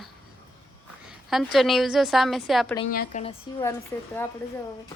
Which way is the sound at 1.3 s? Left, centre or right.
Centre.